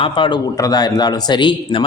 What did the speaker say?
சாப்பாடு ஊட்டுறதா இருந்தாலும் சரி, இந்த